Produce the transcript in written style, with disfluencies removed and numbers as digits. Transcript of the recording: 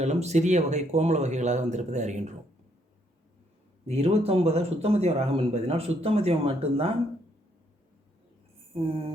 சிறிய வகை கோமள வகைகளாக வந்திருப்பதை அறிகின்றோம். இந்த 29 சுத்தமத்தியம் ராகம் என்பதனால் சுத்தமத்தியம் மட்டும்தான்.